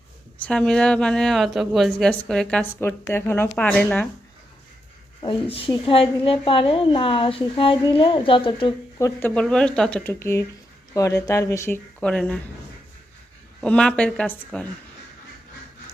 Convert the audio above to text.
সামিরা মানে অত গোছ গাছ করে কাজ করতে এখনও পারে না, ওই শিখাই দিলে পারে, না শিখাই দিলে যতটুকু করতে বলবো ততটুকুই করে, তার বেশি করে না। ও মাপের কাজ করে।